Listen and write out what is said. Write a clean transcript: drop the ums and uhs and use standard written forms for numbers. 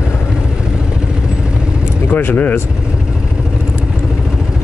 The question is,